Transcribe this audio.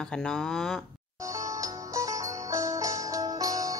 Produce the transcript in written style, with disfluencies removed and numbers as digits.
ะค่ะเนาะ